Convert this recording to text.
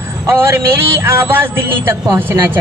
और मेरी आवाज़ दिल्ली तक पहुंचना चाहिए।